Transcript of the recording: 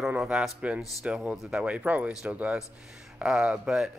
Don't know if Aspen still holds it that way. He probably still does. But